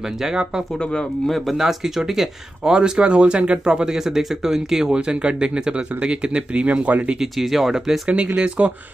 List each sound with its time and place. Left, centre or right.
0.2 s speech: centre
4.9 s speech: right
7.2 s speech: centre
8.4 s speech: right